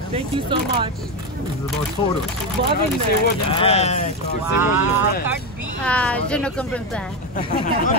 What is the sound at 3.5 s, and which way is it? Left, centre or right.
Speech, centre.